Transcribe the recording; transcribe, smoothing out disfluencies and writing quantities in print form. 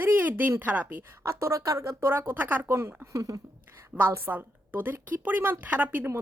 এই ডিম থেরাপি। আর তোরা কোথাকার কোন বালসাল, তোদের কি পরিমাণ থেরাপির।